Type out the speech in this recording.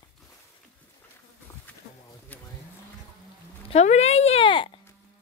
Come on, Come on.